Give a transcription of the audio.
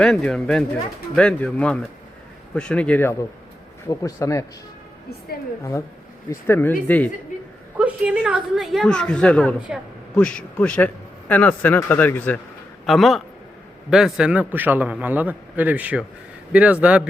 Ben diyorum, ben diyorum. Ben diyorum Muhammed. Kuşunu geri al oğlum. O kuş sana yakışır. İstemiyoruz. Anladın? İstemiyoruz değil. Kuş yemin ağzında yem ağzında Kuş güzel oğlum. kalmış ha. Kuş en az senin kadar güzel. Ama ben senden kuş alamam, anladın? Öyle bir şey yok. Biraz daha.